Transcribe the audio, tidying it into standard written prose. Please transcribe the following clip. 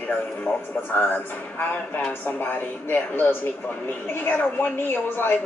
On you multiple times. I found somebody that loves me for me. He got on one knee and was like,